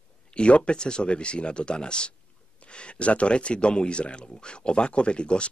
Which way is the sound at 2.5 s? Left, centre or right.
Left.